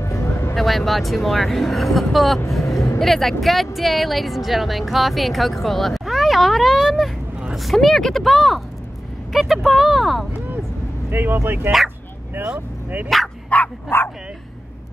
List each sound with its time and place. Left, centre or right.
0.0 s vehicle: left
0.6 s speech: centre
2.6 s speech: left
3.0 s speech: centre
11.1 s speech: right
13.5 s bow-wow: left
13.8 s speech: left